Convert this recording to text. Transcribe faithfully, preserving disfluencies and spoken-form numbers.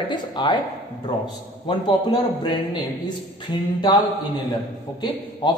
That is eye drops. One popular brand name is Fintal inhaler. Okay, of.